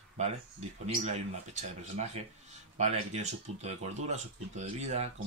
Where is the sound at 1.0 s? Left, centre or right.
Centre.